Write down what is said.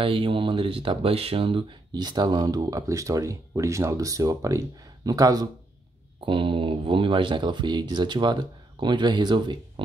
Aí uma maneira de estar baixando e instalando a Play Store original do seu aparelho. No caso, como vamos imaginar que ela foi desativada, como a gente vai resolver?